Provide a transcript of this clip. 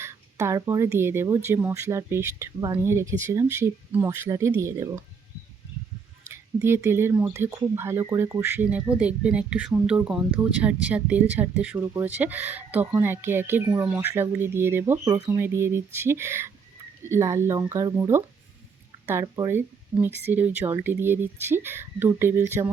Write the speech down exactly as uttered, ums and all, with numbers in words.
তারপরে দিয়ে দেব যে মশলার পেস্ট বানিয়ে রেখেছিলাম সেই মশলাটি দিয়ে দেব। দিয়ে তেলের মধ্যে খুব ভালো করে কষিয়ে নেব। দেখবেন একটু সুন্দর গন্ধও ছাড়ছে আর তেল ছাড়তে শুরু করেছে। তখন একে একে গুঁড়ো মশলাগুলি দিয়ে দেব। প্রথমে দিয়ে দিচ্ছি লাল লঙ্কার গুঁড়ো, তারপরে মিক্সির ওই জলটি দিয়ে দিচ্ছি দু টেবিল চামচ।